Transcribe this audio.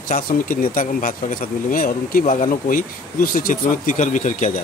चाय श्रमिक के नेतागण भाजपा के साथ मिले हुए हैं और उनकी बागानों को ही दूसरे क्षेत्र में तिखर बिखर किया जा रहा है।